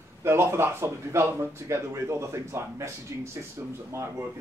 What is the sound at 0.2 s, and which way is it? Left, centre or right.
A man's voice, right.